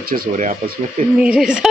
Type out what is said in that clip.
हो रहे हैं आपस में। मेरे साथ।